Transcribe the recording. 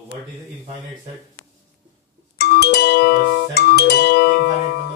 What is infinite set? The set having infinite number.